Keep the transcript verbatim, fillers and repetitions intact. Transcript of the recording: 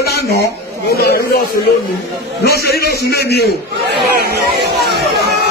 Lánàá ló ṣe rí lọ́sùn lé ní o.